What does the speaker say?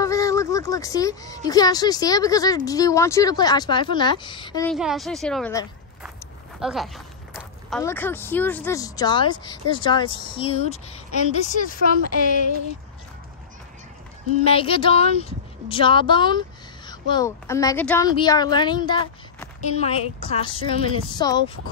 Over there, look, look, look, see? You can actually see it because they want you to play I Spy from that, and then you can actually see it over there. Okay. And look how huge this jaw is. This jaw is huge. And this is from a Megadon jawbone. Whoa, a Megadon. We are learning that in my classroom, and it's so